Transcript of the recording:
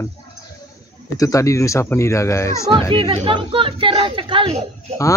Itu tadi di Nusa Penida guys. Kok direkam kok cerah sekali?